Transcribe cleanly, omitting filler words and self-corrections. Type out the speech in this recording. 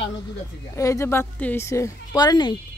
এই যে বাড়তি হইছে, পরে নেই।